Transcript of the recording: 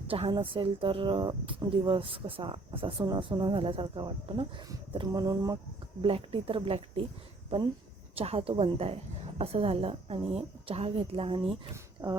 चहा नसेल तर दिवस कसा असा सुना सुना झाल्यासारखा वाटतो ना, तर म्हणून मग ब्लॅक टी तर ब्लॅक टी, पण चहा तो बनता है असं झालं. आणि चहा घेतला आणि.